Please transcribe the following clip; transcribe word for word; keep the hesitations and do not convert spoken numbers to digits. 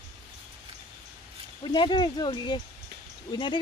കുഞ്ഞാറ്റ കഴിച്ച് നോക്കിക്കേ. കുഞ്ഞാറ്റ.